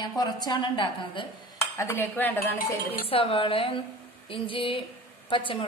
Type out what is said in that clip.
ഞാൻ കുറച്ചാണ് ഉണ്ടാക്കുന്നത്. അതിലേക്ക് വേണ്ടതാണ് ചെയ്തത്. ഈ സവാളയും ഇഞ്ചി പച്ചമുളക്.